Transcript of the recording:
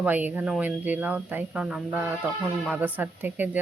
সবাই এখানে ঐন্দ্রিলাও তাই, কারণ আমরা তখন মাদ্রাসার থেকে।